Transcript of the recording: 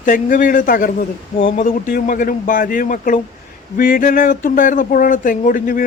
തെങ്ങ് വീണ് തകർന്നത്. മുഹമ്മദ് കുട്ടിയും മകനും ഭാര്യയും മക്കളും വീടിനകത്തുണ്ടായിരുന്നപ്പോഴാണ് തെങ്ങൊടിഞ്ഞ് വീണ്.